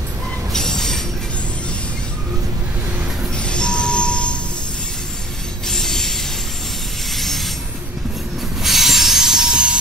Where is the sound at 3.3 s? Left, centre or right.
Centre.